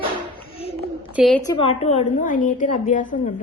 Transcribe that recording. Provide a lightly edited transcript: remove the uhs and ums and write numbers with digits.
ചേച്ചി പാട്ട് പാടുന്നു, അനിയത്തിയുടെ അഭ്യാസം കണ്ടു.